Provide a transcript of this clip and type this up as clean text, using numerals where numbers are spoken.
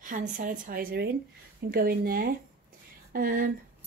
Hand sanitizer in and go in there.